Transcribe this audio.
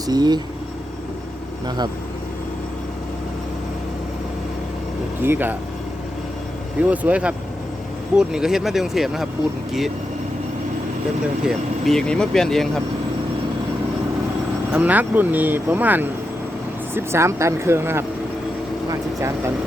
สี นะครับ เมื่อกี้กะ ถือว่าสวยครับ บูทนี่ก็เฮ็ดมาจากกรุงเทพนะครับ บูทเมื่อกี้ เป็นกรุงเทพปีกนี่มาเปลี่ยนเองครับ น้ำหนักรุ่นนี้ประมาณ 13 ตันเครื่องนะครับ ประมาณ 13 ตัน